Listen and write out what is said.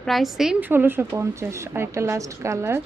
Price same 1650। আর একটা last colour.